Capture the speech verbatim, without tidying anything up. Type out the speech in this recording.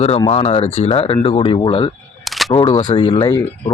மதுரை மாநகராட்சியில் ரெண்டு கோடி ஊழல், ரோடு வசதி இல்லை.